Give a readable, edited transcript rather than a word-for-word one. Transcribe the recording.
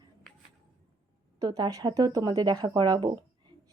তো তার সাথেও তোমাদের দেখা করাবো।